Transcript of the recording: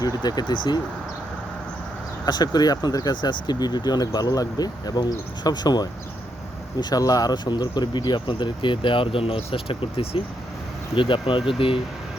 ভিডিওটি দেখাতেছি। আশা করি আপনাদের কাছে আজকে ভিডিওটি অনেক ভালো লাগবে এবং সব সময় ইনশাল্লাহ আরও সুন্দর করে ভিডিও আপনাদেরকে দেওয়ার জন্য চেষ্টা করতেছি। যদি আপনারা যদি